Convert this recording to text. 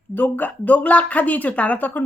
দোগলা আখ্যা দিয়েছো, তারা তখন।